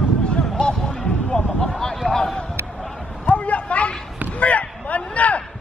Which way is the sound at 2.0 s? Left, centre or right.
Left.